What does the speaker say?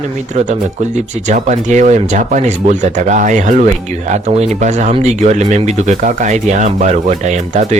અને મિત્રો, તમે કુલદીપસિંહ જાપાનથી આવ્યો એમ જાપાનીઝ બોલતા હતા કે આ અહીં હલવાઈ ગયું. આ તો હું એની ભાષા સમજી ગયો, એટલે મેં એમ કીધું કે કાકા, અહીંથી આમ બારું કઢાય એમ. તા તો.